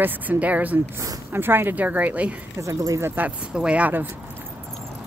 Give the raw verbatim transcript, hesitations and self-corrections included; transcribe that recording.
Risks and dares, and I'm trying to dare greatly because I believe that that's the way out of.